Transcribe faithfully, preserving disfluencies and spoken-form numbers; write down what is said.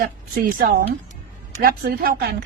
สี่สอง รับซื้อเท่ากัน